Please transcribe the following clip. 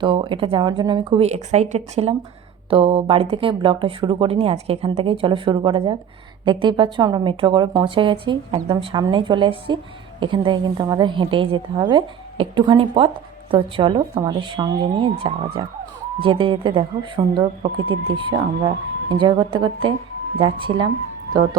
তো এটা যাওয়ার জন্য আমি খুবই এক্সাইটেড ছিলাম। তো বাড়ি থেকে ব্লগটা শুরু করিনি, আজকে এখান থেকেই চলো শুরু করা যাক। দেখতেই পাচ্ছ আমরা মেট্রো করে পৌঁছে গেছি, একদম সামনেই চলে এসেছি। এখান থেকে কিন্তু আমাদের হেঁটেই যেতে হবে, একটুখানি পথ। তো চলো তোমাদের সঙ্গে নিয়ে যাওয়া যাক। যেতে যেতে দেখো সুন্দর প্রকৃতির দৃশ্য, আমরা এনজয় করতে করতে যাচ্ছিলাম। তো।